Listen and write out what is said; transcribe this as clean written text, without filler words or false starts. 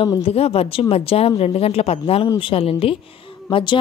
ముందుగా వర్జం మధ్యాహ్నం 2:14 నుండి మధ్యాహ్నం.